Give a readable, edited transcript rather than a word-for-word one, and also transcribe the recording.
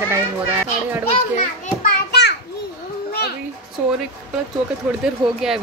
Time हो रहा है, 8:30 बज गए। अभी सो के थोड़ी देर हो गया है।